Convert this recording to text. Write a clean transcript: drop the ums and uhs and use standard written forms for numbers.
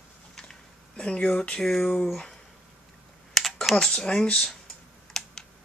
Then go to console settings.